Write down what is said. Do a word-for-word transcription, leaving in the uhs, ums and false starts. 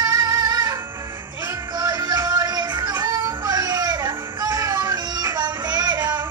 Tricolor es tu pollera, como mi bandera.